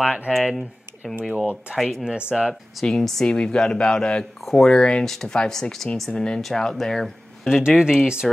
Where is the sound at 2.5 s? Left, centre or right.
Centre.